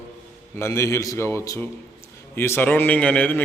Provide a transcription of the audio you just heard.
Nandi hills కావచ్చు, ఈ surrounding అనేది.